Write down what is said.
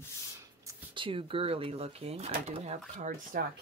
too girly looking. I do have cardstock